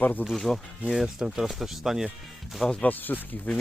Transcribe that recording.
Bardzo dużo. Nie jestem teraz też w stanie Was wszystkich wymienić.